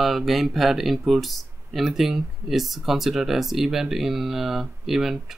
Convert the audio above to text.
Gamepad inputs, anything is considered as event in event.